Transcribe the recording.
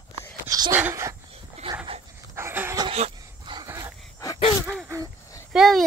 Very.